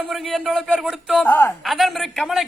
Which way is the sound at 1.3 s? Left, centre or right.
Left.